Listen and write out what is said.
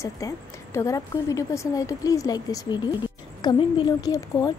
सकते हैं। तो अगर आपको वीडियो पसंद आए तो please like this video, comment below कि आपको और।